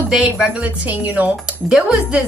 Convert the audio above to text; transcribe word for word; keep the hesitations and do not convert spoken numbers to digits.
Day, regular thing, you know. There was this.